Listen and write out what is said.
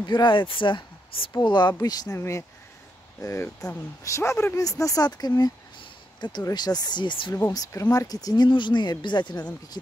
Убирается с пола обычными там швабрами с насадками, которые сейчас есть в любом супермаркете. Не нужны обязательно там какие-то.